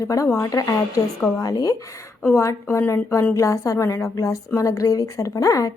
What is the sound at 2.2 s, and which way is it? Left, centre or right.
A woman's voice, left.